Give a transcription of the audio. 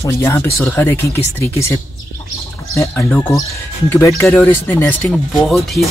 और यहाँ पे सुरखा देखें किस तरीके से अपने अंडों को इंक्यूबेट कर रहे हैं और इसने नेस्टिंग बहुत ही।